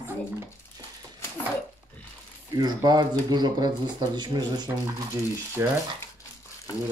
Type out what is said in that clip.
Już bardzo dużo prac dostaliśmy, zresztą widzieliście.